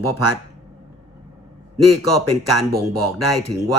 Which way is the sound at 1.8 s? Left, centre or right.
Right.